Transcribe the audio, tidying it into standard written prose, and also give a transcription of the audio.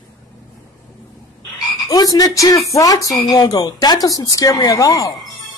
Oh, it's Nick Jr. Frog's logo. That doesn't scare me at all.